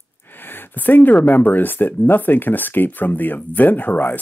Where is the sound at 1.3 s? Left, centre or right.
Left.